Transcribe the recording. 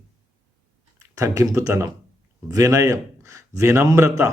తగ్గింపుతనం, వినయం, వినమ్రత.